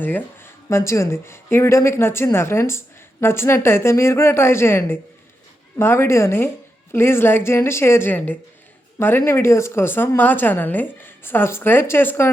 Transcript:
మంచిగా ఉంది. ఈ వీడియో మీకు నచ్చిందా ఫ్రెండ్స్? నచ్చినట్టయితే మీరు కూడా ట్రై చేయండి. మా వీడియోని ప్లీజ్ లైక్ చేయండి, షేర్ చేయండి. మరిన్ని వీడియోస్ కోసం మా ఛానల్ని సబ్స్క్రైబ్ చేసుకోండి.